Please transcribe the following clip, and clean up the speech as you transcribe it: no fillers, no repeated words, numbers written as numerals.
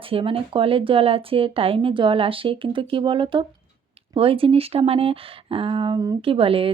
মানে কলের জল আছে, টাইমে জল আসে, কিন্তু কী বলো তো, ওই জিনিসটা মানে কী বলে।